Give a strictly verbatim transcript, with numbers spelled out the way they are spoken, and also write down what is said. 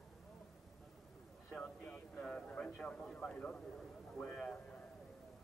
thirteen uh, French Air Force pilots were.